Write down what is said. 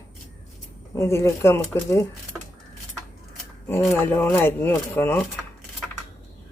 ഇതിലേക്ക് നമുക്കിത് ഇങ്ങനെ നല്ലോണം അരിഞ്ഞു കൊടുക്കണം.